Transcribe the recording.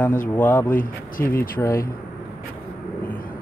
On this wobbly TV tray.